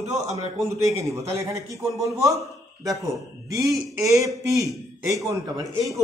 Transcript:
আমরা কোণ দুটো এঁকে নিব। তাহলে এখানে কি কোণ বলবো? দেখো DAP এই কোণটা, মানে এই।